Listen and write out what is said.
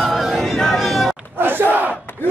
الشعب.